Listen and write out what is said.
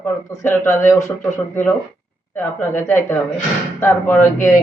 তারপরে তো ছেলেটা যে ওষুধ টষুধ দিল, আপনাকে যাইতে হবে। তারপরে গিয়ে।